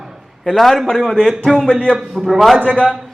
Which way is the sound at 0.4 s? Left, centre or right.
Centre.